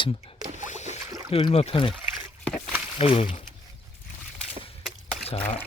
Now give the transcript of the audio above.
이거 얼마나 편해. 아이고, 아이고. 자.